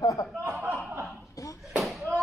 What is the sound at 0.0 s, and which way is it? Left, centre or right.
Chuckle, left.